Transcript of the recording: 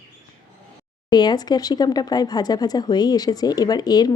পেঁয়াজ ক্যাপসিকামটা প্রায় ভাজা ভাজা হয়েই এসেছে। এবার এর